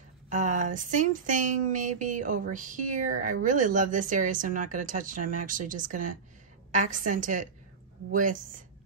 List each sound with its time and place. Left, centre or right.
0.3 s a woman's voice: right